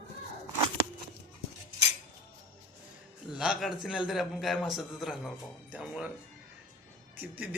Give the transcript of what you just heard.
लाख अडचणी आल्या तरी आपण काय हसतच राहणार भाऊ. त्यामुळं किती.